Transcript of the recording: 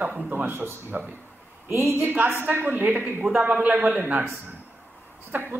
তখন তোমার স্বস্তি হবে। এই যে কাজটা করলে, এটাকে গোদা বাংলায় বলে নার্সিং। সেটা।